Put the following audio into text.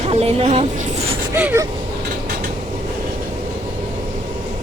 เลยนะครับ